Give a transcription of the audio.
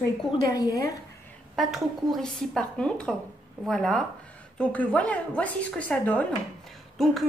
Soit court derrière, pas trop court ici par contre. Voilà. Donc voilà, voici ce que ça donne. Donc